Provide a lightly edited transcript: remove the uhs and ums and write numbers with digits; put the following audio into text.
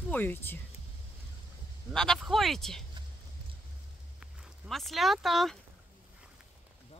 Хвою идти. Надо в хвою идти. Маслята.